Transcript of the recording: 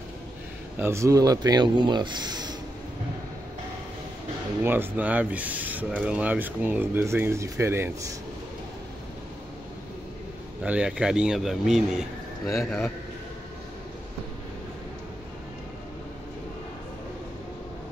Azul, ela tem algumas naves, aeronaves com desenhos diferentes. Ali a carinha da Minnie, né?